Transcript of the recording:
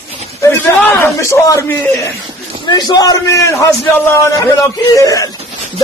المشوار مين؟ مشوار مين؟ حسبي الله ونعم الوكيل.